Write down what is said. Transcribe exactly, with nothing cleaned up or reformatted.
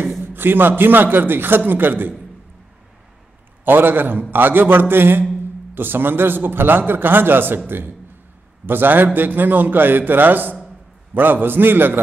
खीमा कीमा कर देगी, ख़त्म कर देगी। और अगर हम आगे बढ़ते हैं तो समंदर को फलांग कर कहाँ जा सकते हैं। बज़ाहिर देखने में उनका एतराज़ बड़ा वज़नी लग रहा।